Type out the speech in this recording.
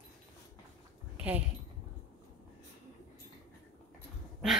Okay.